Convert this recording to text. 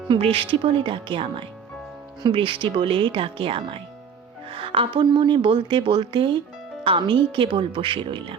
বৃষ্টি বলে ডাকে আমায়, বৃষ্টি বলেই ডাকে আমায়। আপন মনে বলতে বলতে আমি কেবল বসে রইলাম।